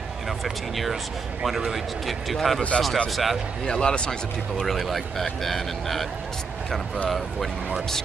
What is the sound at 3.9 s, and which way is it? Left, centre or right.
Speech, left.